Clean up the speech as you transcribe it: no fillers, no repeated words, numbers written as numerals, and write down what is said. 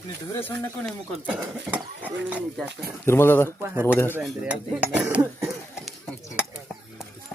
हिरमल दादा, नर्मदे हर.